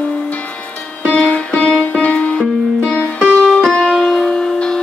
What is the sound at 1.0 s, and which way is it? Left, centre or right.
Music, left.